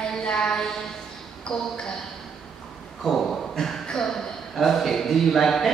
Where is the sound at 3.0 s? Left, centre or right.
Centre.